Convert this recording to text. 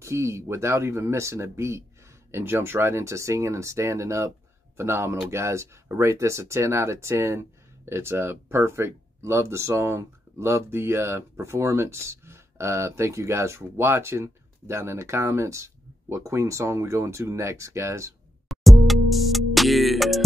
Key without even missing a beat and jumps right into singing and standing up. Phenomenal, guys. I rate this a 10 out of 10. It's perfect. Love the song. Love the performance. Thank you guys for watching. Down in the comments, what Queen song we going to next, guys? Yeah.